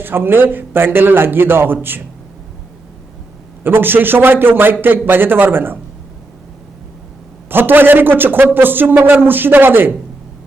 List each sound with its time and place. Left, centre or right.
0.0 s a man's voice: right
3.6 s a man's voice: right
7.5 s a man's voice: right